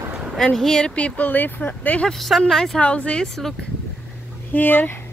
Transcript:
And here people live. They have some nice houses. Look here.